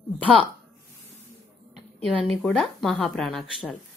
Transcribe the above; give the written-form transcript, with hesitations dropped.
భ ఇవన్నీ కూడా మహాప్రాణాక్షరాలు.